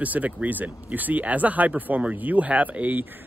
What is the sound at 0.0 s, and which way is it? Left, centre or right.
Speech, right.